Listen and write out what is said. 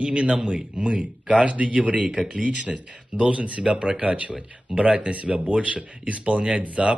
Именно мы, каждый еврей как личность должен себя прокачивать, брать на себя больше, исполнять заповеди.